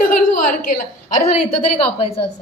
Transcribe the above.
वार केला. अरे जरा इथं तरी कापायचं असं.